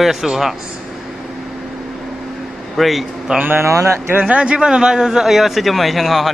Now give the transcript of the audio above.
6月15号，瑞版本的话呢，9:37分8是2149每千号。